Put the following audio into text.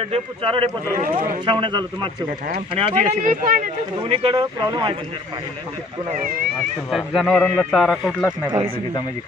Depot, चारा depot चालू होतो, छावण्या झालं होतं मागच्या वर्षी. आणि आजही अशी दोन्हीकडं प्रॉब्लेम आहे. जनावरांना चारा कुठलाच नाही पद्धतीचा म्हणजे.